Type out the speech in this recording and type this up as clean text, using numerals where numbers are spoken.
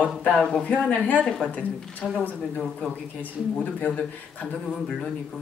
었다고 표현을 해야 될 것 같아요. 설경구 선배님도 그렇고 여기 계신 모든 배우들, 감독님은 물론이고.